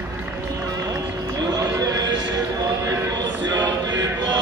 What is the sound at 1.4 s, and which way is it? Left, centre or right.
Run, right.